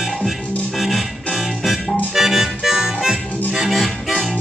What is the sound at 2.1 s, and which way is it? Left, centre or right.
Harmonica, centre.